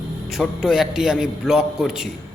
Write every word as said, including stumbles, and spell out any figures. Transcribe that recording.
ছোট্ট একটি আমি ব্লগ করছি।